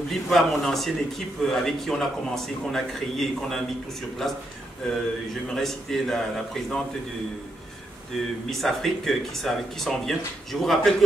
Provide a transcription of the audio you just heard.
N'oublie pas mon ancienne équipe avec qui on a commencé, qu'on a créé, qu'on a mis tout sur place. J'aimerais citer la présidente de Miss Afrique qui s'en vient. Je vous rappelle que